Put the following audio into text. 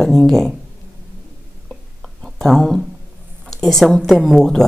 Ninguém. Então, esse é um temor do